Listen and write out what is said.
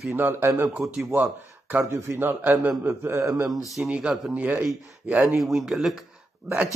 Finale امام كوت ديفوار، quart de finale امام السنغال في النهائي. يعني وين قال لك.